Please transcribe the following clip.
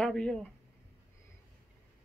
Videre.